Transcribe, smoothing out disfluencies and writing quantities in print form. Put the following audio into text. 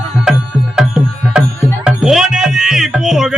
போனது போக.